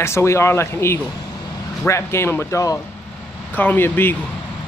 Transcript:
S-O-A-R like an eagle. Rap game, I'm a dog. Call me a beagle.